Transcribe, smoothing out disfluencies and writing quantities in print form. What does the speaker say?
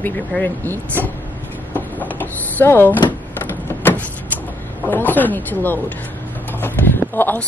Be prepared and eat. So, what else do I need to load? Oh, also.